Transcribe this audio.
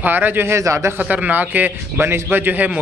अफारा जो है ज़्यादा ख़तरनाक है बनिस्बत जो है।